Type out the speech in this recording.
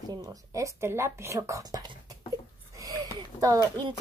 Este lápiz lo compartimos. Todo.